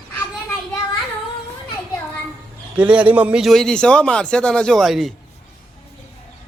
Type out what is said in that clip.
આજે નહીં જવાનું, નહીં જવાનું. પેલી એની મમ્મી જોઈ રહી છે હો, મારશે તને. જો આયરી.